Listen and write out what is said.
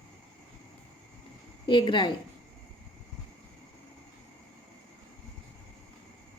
Egrai.